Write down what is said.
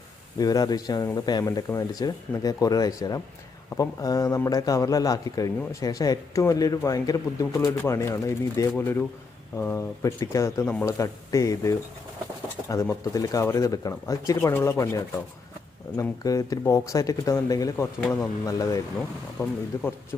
വിവരം അറിയിച്ച് നിങ്ങൾ പേയ്മെൻറ്റൊക്കെ മേടിച്ച് നിങ്ങൾക്ക് ഞാൻ കൊറിയർ അയച്ചു തരാം. അപ്പം നമ്മുടെ കവറിലെല്ലാം ആക്കി കഴിഞ്ഞു. ശേഷം ഏറ്റവും വലിയൊരു ഭയങ്കര ബുദ്ധിമുട്ടുള്ളൊരു പണിയാണ് ഇനി ഇതേപോലൊരു പെട്ടിക്കകത്ത് നമ്മൾ കട്ട് ചെയ്ത് അത് മൊത്തത്തിൽ കവർ ചെയ്തെടുക്കണം. അത് ഇച്ചിരി പണിയുള്ള പണിയാണ് കേട്ടോ. നമുക്ക് ഇത്തിരി ബോക്സായിട്ട് കിട്ടുന്നുണ്ടെങ്കിൽ കുറച്ചും കൂടെ നല്ലതായിരുന്നു. അപ്പം ഇത് കുറച്ച്.